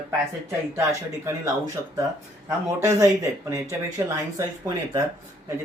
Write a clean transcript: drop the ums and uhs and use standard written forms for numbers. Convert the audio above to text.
पॅसेजच्या इथं अशा ठिकाणी लावू शकता. हा मोठ्या साईज आहेत, पण याच्यापेक्षा लहान साईज पण येतात. म्हणजे.